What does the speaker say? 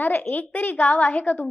एक तरी गाव आहे का?